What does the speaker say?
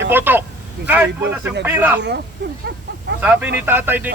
Iboto. Kahit wala siyang pera. Sabi ni Tatay.